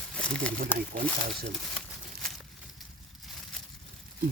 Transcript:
ธุดงค์เพิ่นให้พรต่อเสริม